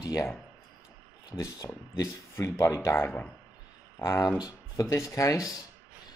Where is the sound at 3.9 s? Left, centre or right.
Left.